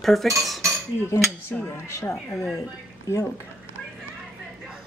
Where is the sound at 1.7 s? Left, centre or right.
Left.